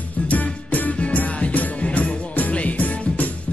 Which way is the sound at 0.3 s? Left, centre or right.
Left.